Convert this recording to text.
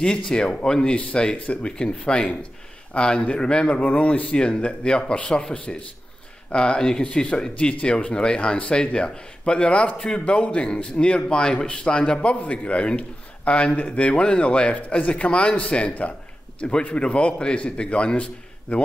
Detail on these sites that we can find. And remember, we're only seeing the upper surfaces. And you can see sort of details on the right-hand side there. But there are two buildings nearby which stand above the ground, and the one on the left is the command centre, which would have operated the guns. The